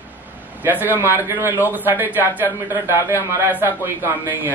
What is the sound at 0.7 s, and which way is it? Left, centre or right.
A man's voice, right.